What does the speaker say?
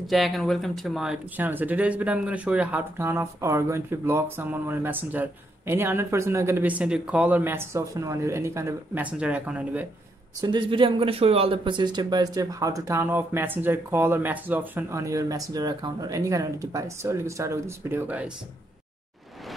Jack and welcome to my YouTube channel. So today's video I'm going to show you how to turn off or going to block someone on your Messenger. Any unknown person are going to be sent a call or message option on your any kind of Messenger account anyway. So in this video I'm going to show you all the process step by step how to turn off Messenger call or message option on your Messenger account or any kind of device. So let's start with this video, guys.